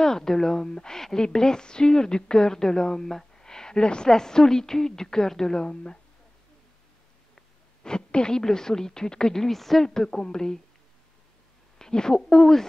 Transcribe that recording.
De l'homme, les blessures du cœur de l'homme, la solitude du cœur de l'homme. Cette terrible solitude que lui seul peut combler. Il faut oser.